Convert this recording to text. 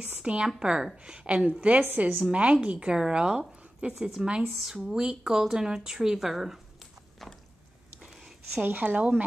Stamper, and this is Maggie Girl. This is my sweet golden retriever. Say hello,